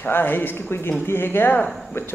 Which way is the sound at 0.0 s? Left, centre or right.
Left.